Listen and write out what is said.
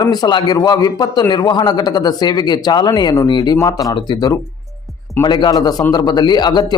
ಆರಂಭಿಸಲಾಗಿರುವ ವಿಪತ್ತು ನಿರ್ವಹಣಾ ಘಟಕದ ಸೇವೆಗೆ ಚಾಲನೆಯನ್ನು ನೀಡಿ ಮಾತನಾಡುತ್ತಿದ್ದರು. ಮಳೆಗಾಲದ ಸಂದರ್ಭದಲ್ಲಿ ಅಗತ್ಯ.